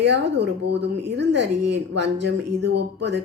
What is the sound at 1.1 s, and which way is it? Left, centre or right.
Speech, right.